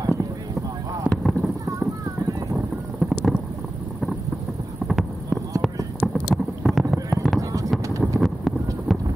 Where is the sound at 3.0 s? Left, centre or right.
Centre.